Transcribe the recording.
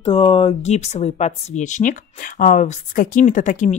Гипсовый подсвечник с какими-то такими